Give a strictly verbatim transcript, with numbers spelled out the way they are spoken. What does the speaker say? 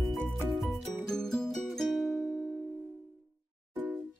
(no speech)